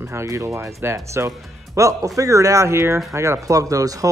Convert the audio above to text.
Somehow utilize that. So, well, we'll figure it out here. I gotta plug those holes.